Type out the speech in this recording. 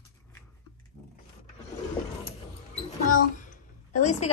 Well, at least we